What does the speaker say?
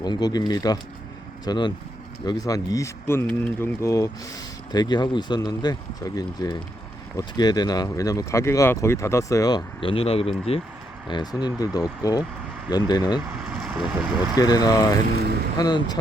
원곡입니다. 저는 여기서 한 20분 정도 대기하고 있었는데 저기 이제 어떻게 해야 되나, 왜냐면 가게가 거의 닫았어요. 연휴라 그런지 손님들도 없고 연대는. 그래서 이제 어떻게 해야 되나 하는.